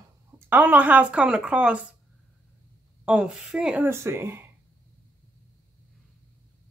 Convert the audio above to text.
I don't know how it's coming across on film. Let's see.